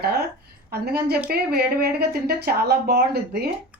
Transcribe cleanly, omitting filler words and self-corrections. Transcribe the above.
అందుకని చెప్పి వేడివేడిగా తింటే చాలా బాగుండిద్ది.